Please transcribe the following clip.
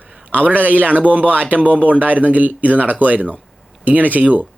അവരുടെ കയ്യിൽ അണുബോംബോ ആറ്റം ബോംബോ ഉണ്ടായിരുന്നെങ്കിൽ ഇത് നടക്കുമായിരുന്നോ? ഇങ്ങനെ ചെയ്യുമോ?